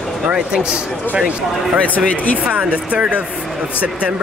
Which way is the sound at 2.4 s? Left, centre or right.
Right.